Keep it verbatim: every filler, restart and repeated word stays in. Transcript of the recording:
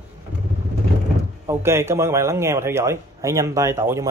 Ok, cảm ơn các bạn lắng nghe và theo dõi. Hãy nhanh tay tậu cho mình.